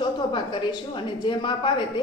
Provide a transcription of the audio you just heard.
ચોથો ભાગ કરીશું અને જે માપ આવે તે.